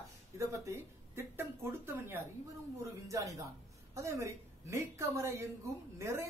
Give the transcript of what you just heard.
இத பத்தி திட்டம் கொடுத்தவன் யார்? இவனும் ஒரு விஞ்ஞானி தான். அதே மாதிரி நீக்கமர எங்கும் நிறை.